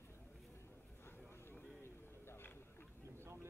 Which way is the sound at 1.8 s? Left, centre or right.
Left.